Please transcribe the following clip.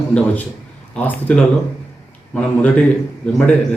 ఉండవచ్చు. ఆ స్థితులలో మనం మొదటి వెంబడే.